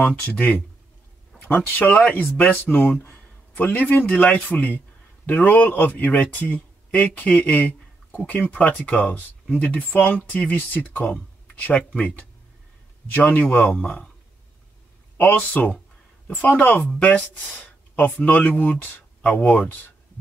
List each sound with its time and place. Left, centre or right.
0.2 s speech: left
2.0 s a man's voice: left
15.1 s speech: left